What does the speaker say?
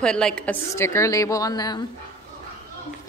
Put like a sticker label on them.